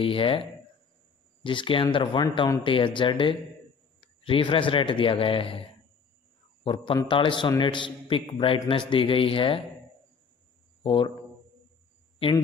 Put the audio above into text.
है, जिसके अंदर 120 Hz refresh rate दिया गया है और 4500 nits peak brightness दी गई है और इन।